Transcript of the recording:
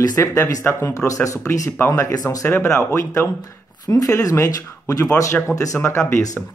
Ele sempre deve estar como processo principal na questão cerebral, ou então, infelizmente, o divórcio já aconteceu na cabeça.